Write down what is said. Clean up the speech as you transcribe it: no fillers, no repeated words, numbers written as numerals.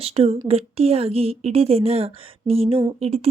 ಅಷ್ಟು ಗಟ್ಟಿಯಾಗಿ ಹಿಡಿದೆನಾ? ನೀನು.